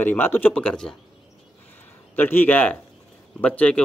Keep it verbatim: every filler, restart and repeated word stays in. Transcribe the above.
मेरी माँ, तू चुप कर जा। चल ठीक है, बच्चे के।